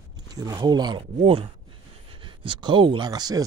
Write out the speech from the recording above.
Get a whole lot of water. It's cold, like I said.